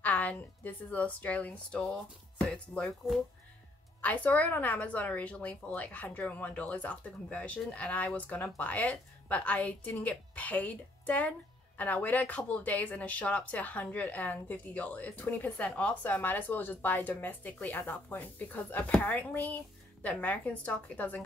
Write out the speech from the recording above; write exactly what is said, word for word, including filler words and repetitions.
And this is an Australian store, so it's local. I saw it on Amazon originally for like a hundred and one dollars after conversion, and I was gonna buy it, but I didn't get paid then, and I waited a couple of days and it shot up to a hundred and fifty dollars, twenty percent off, so I might as well just buy it domestically at that point, because apparently the American stock doesn't